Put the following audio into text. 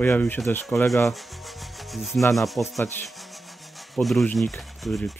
Pojawił się też kolega, znana postać, podróżnik, który